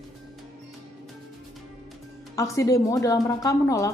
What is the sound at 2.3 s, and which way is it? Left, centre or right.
A woman's voice, centre.